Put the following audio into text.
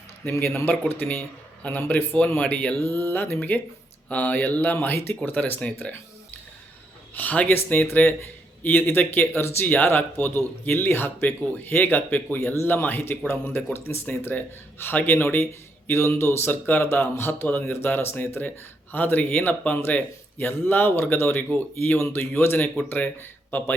ನಿಮಗೆ ನಂಬರ್ ಕೊಡ್ತೀನಿ, ಆ ನಂಬರಿಗೆ ಫೋನ್ ಮಾಡಿ ಎಲ್ಲ ನಿಮಗೆ ಎಲ್ಲ ಮಾಹಿತಿ ಕೊಡ್ತಾರೆ ಸ್ನೇಹಿತರೆ. ಹಾಗೆ ಸ್ನೇಹಿತರೆ, ಇದಕ್ಕೆ ಅರ್ಜಿ ಯಾರು ಹಾಕ್ಬೋದು, ಎಲ್ಲಿ ಹಾಕಬೇಕು, ಹೇಗೆ ಹಾಕಬೇಕು, ಎಲ್ಲ ಮಾಹಿತಿ ಕೂಡ ಮುಂದೆ ಕೊಡ್ತೀನಿ ಸ್ನೇಹಿತರೆ. ಹಾಗೆ ನೋಡಿ, ಇದೊಂದು ಸರ್ಕಾರದ ಮಹತ್ವದ ನಿರ್ಧಾರ ಸ್ನೇಹಿತರೆ. ಆದರೆ ಏನಪ್ಪ ಅಂದರೆ, ಎಲ್ಲ ವರ್ಗದವರಿಗೂ ಈ ಒಂದು ಯೋಜನೆ ಕೊಟ್ಟರೆ ಪಾಪ.